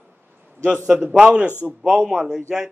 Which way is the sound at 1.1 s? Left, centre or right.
Centre.